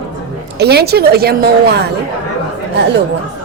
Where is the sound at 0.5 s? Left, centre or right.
Right.